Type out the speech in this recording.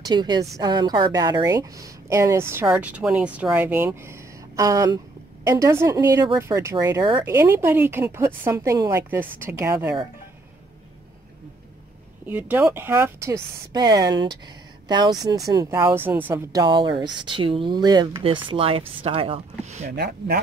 To his car battery and is charged when he's driving, and doesn't need a refrigerator. Anybody can put something like this together. You don't have to spend thousands and thousands of dollars to live this lifestyle. Yeah, not.